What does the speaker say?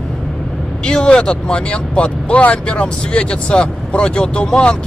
И в этот момент под бампером светятся противотуманки.